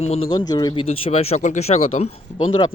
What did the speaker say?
বন্ধুগণ, জরুরি বিদ্যুৎ সেবায় সকলকে স্বাগতম। বন্ধুরা,